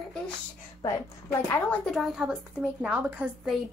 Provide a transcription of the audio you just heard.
Ish, but like I don't like the drawing tablets that they make now because they